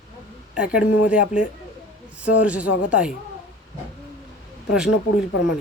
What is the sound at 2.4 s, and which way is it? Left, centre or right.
Speech, centre.